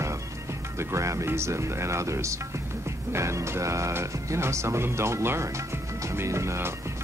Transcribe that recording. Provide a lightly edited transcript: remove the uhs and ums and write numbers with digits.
The Grammys and others. And, you know, some of them don't learn. I mean,